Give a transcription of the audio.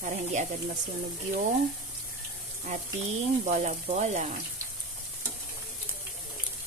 Para hindi agad masunog yung ating bola-bola.